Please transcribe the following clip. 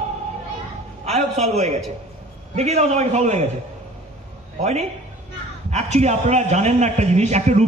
I hope solve হয়ে গেছে। দেখিয়ে দাও সবাইকে, সলভ হয়ে গেছে। হয়নি? অ্যাকচুয়ালি আপনারা জানেন না একটা জিনিস, একটা।